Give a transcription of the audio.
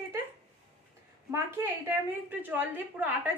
এটা মাখিয়ে এটা আমি একটু জল দিয়ে পুরো আটা।